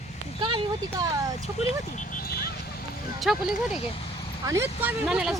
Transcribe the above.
कावी होती का छकुली होती? छकुलीच होते की. आणि इतका वेळ. नाण्याला.